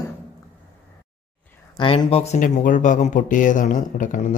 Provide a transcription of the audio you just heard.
Iron ബോക്സിന്റെ മുകൾ ഭാഗം പൊട്ടിയതാണ് ഇവിടെ കാണുന്നത്.